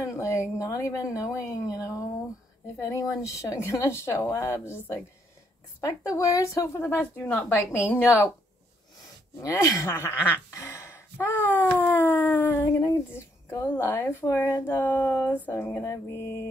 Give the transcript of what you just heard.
Like, not even knowing, you know, if anyone's gonna show up. Just like, expect the worst, hope for the best. Do not bite me. No. I'm gonna go live for it though, so I'm gonna be.